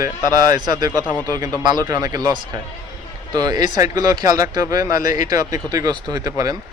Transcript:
তারা এসআরদের কথা মতো কিন্তু মাল উঠে অনেকে লস খায়। তো এই সাইটগুলো খেয়াল রাখতে হবে, নাহলে এটা আপনি ক্ষতিগ্রস্ত হতে পারেন।